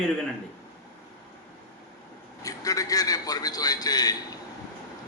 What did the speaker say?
మీరు వినండి. ఇక్కడికే నేను పరిమితం అయితే.